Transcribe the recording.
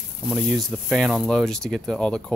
I'm gonna use the fan on low just to get all the cold.